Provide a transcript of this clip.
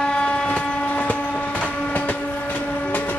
(no speech)